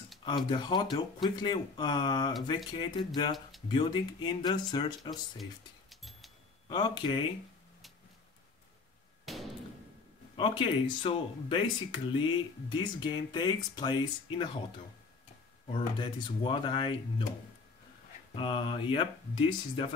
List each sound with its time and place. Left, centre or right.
0.5 s speech: centre
5.4 s music: centre
6.7 s speech: centre
9.2 s a sound: centre
10.3 s speech: left
15.7 s speech: left
18.3 s speech: left